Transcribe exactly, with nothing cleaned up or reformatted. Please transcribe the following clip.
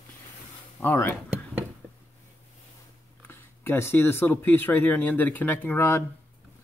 All right. You guys see this little piece right here on the end of the connecting rod?